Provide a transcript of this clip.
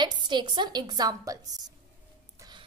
Let's take some examples.